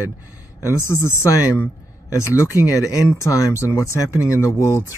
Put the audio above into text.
And this is the same as looking at end times and what's happening in the world.